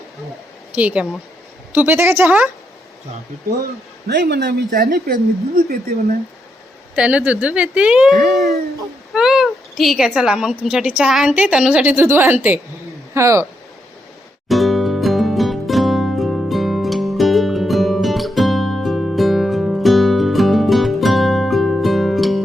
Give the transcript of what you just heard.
ठीक आहे मग. तू पिते का चहा? चहा पितो नाही म्हणा, मी चहा नाही पित, मी दूध पिते म्हणा. तनु दूध पिते. हो, ठीक आहे, चला मग तुमच्यासाठी चहा आणते, तनूसाठी दूध आणते. हो.